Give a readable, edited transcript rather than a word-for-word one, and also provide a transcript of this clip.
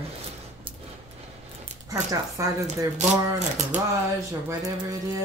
Parked outside of their barn or garage or whatever it is.